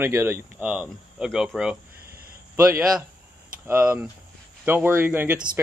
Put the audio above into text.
To get a GoPro. But yeah, don't worry, you're gonna get the spare.